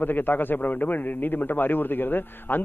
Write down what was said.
பத்திரிகை தாக்கல் செய்யப்பட வேண்டும் என்று நீதிமன்றம் அறிவுறுத்துகிறது. அந்த